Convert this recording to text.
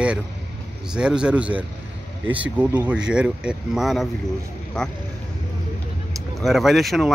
0, 0, 0, 0. Esse gol do Rogério é maravilhoso, tá? Galera, vai deixando o